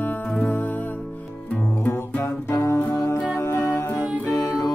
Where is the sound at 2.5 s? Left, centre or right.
Left.